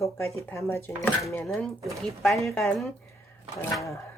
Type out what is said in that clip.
까지 담아주냐 하면은 여기 빨간